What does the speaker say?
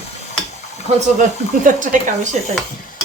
W końcu doczekam się tej.